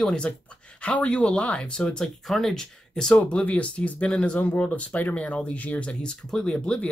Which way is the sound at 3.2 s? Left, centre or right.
Left.